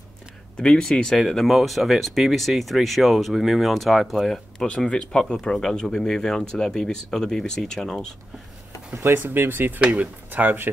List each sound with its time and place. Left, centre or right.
0.6 s speech: centre
9.0 s speech: right
9.8 s speech: right